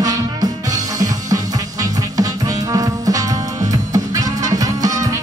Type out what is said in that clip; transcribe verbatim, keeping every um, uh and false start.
(no speech)